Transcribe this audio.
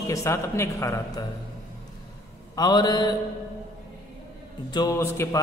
के साथ अपने घर आता है और जो उसके पास।